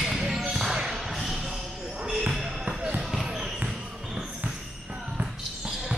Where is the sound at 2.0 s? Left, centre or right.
Centre.